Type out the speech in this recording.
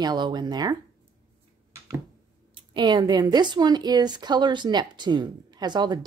Yellow in there. And then this one is Colors Neptune. Has all the